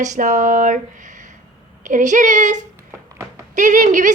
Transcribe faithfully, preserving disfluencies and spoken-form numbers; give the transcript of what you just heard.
Arkadaşlar. Görüşürüz. Dediğim gibi.